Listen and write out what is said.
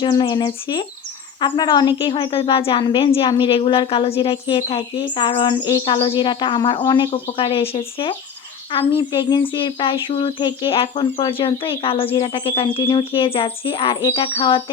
জন্য এনেছি। আপনারা অনেকেই হয়তো বা জানবেন যে আমি রেগুলার কালো জিরা খেয়ে থাকি, কারণ এই কালো জিরাটা আমার অনেক উপকারে এসেছে। আমি প্রেগনেন্সির প্রায় শুরু থেকে এখন পর্যন্ত এই কালো জিরাটাকে কন্টিনিউ খেয়ে যাচ্ছি, আর এটা খাওয়াতে।